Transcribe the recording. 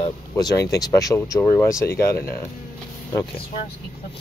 Was there anything special jewelry-wise that you got or no? Okay. Swarovski clips.